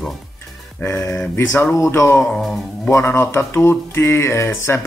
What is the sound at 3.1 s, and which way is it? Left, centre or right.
Speech, left.